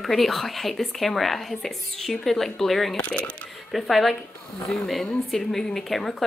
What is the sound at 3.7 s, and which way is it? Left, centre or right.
A woman's voice, centre.